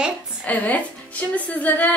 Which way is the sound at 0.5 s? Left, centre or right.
Centre.